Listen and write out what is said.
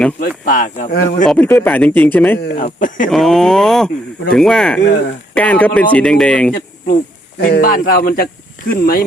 เนาะ กล้วยป่าครับ อ๋อเป็นกล้วยป่าจริงๆใช่ไหม ครับ อ๋อถึงว่าก้านเขาเป็นสีแดง จะปลูกดินบ้านเรามันจะขึ้นไหม